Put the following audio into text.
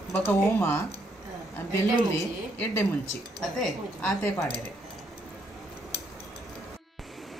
ಬೊಕ ಓಮ, ಬೆಳ್ಳುಳ್ಳಿ, ಎಡ್ಡೆ ಮುಂಚಿ ಅತೆ ಆತೆ ಪಾಡೆರೆ.